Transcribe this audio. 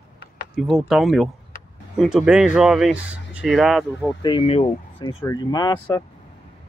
E voltar o meu. Muito bem, jovens, tirado, voltei o meu sensor de massa.